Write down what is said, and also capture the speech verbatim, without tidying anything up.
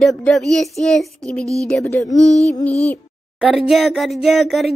Dub dub yes yes, skibidi dub dub nip nip. Kerja kerja kerja.